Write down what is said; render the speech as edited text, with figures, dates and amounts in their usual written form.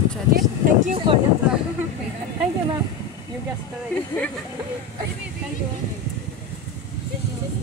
Thank you for your time. Thank you, ma'am. You guessed correct. Thank you.